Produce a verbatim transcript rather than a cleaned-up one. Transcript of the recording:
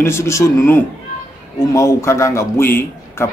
Minisiriso ninnu, u maaw ka kan ka bɔ yen. Ka.